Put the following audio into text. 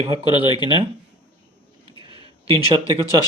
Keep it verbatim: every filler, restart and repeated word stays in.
ভাগ করা যায় কিনা। তিন সাত থেকে চার।